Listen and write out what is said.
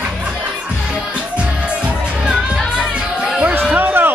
Where's Toto?